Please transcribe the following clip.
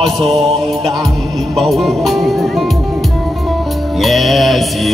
Son đang bầu nghe.